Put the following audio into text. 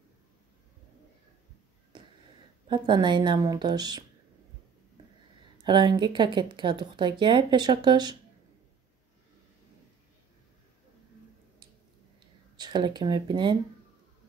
Баъд ана ин намудаш ранги кокетка духтагиай пешакаш. Чӣ хеле ки мебинен.